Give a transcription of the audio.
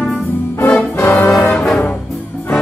(no speech)